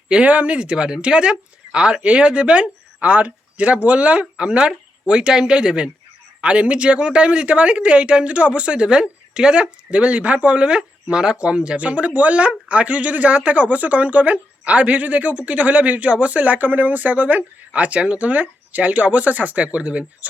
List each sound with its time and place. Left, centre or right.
0.1 s a man's voice: right